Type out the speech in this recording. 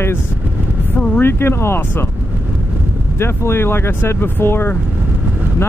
Is freaking awesome. Definitely, like I said before, not